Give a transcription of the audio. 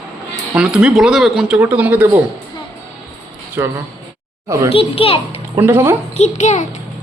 মানে তুমি বলে দেবে কোন চকলেটটা তোমাকে দেবো। চলো, খাবে? কিটক্যাট। কোনটা খাবে? কিটক্যাট।